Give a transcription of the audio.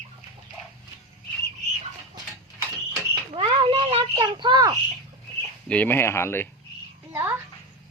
ว้าว น่ารักจังพ่อ เดี๋ยวยังไม่ให้อาหารเลย เหรอ?